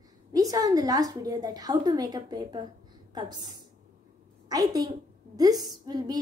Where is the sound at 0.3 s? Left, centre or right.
Centre.